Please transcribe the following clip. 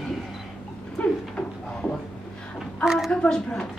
А как ваш брат?